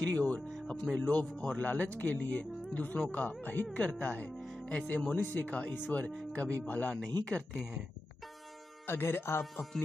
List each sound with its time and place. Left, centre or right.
0.1 s speech: left
1.6 s speech: left
3.7 s speech: left
8.8 s speech: left
9.4 s speech: centre